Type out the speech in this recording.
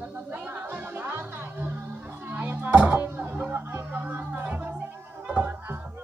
Kaya.